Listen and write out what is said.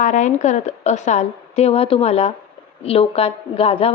पारायण करत असाल तेव्हा तुम्हाला लोकात गाजा.